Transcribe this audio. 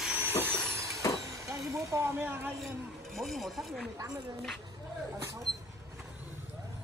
Cái búa to mới 2 4 một sắt 18 6.